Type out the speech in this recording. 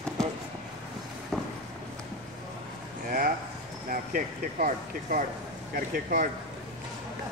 Yeah. Now kick, kick hard, kick hard. Gotta kick hard.